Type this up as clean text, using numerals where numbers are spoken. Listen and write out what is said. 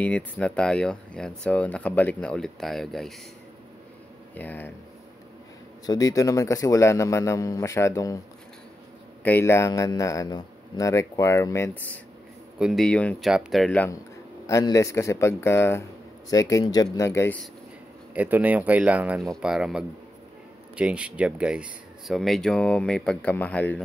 Minutes na tayo. Yan. So, nakabalik na ulit tayo, guys. Yan. So, dito naman kasi wala naman ng masyadong kailangan na ano, na requirements, kundi yung chapter lang. Unless kasi pagka second job na, guys, ito na yung kailangan mo para mag change job, guys. So, medyo may pagkamahal, no?